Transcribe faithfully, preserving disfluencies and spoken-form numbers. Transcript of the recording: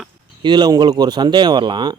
இதில் உங்களுக்கு ஒரு சந்தேகம் வரலாம்.